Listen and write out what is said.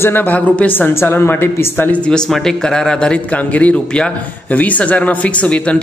ભાગરૂપે સંચાલન માટે 45 દિવસ માટે કરાર આધારિત કામગીરી રૂપિયા 20,000ના ફિક્સ વેતન.